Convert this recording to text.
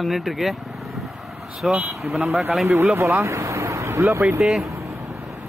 நின்றுட்டுருக்கு. So இப்போ நம்ம கிளம்பி உள்ளே போகலாம். உள்ளே போயிட்டு.